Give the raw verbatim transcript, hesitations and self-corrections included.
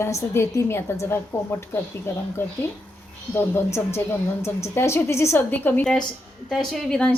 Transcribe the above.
विरांशला देते मी आता जरा कोमट करते, गरम करते, दोन दोन चमचे, दोन दोन चमचे. त्याशिवाय तिची सर्दी कमी, त्या त्याशिवाय विरांश.